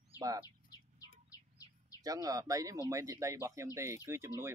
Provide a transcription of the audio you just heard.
បាទអញ្ចឹងដីនេះមិនមែនជាដីរបស់ខ្ញុំទេគឺជំនួយ។